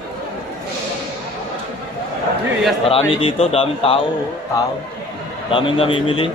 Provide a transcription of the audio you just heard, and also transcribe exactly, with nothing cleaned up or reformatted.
Marami dito, daming tao, tao. Daming namimili.